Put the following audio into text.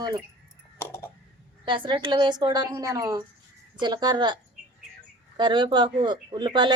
నూనె. పెసరట్లు వేసుకోవడానికి నేను జీలకర్ర, కరివేపాకు, ఉల్లిపాయలు.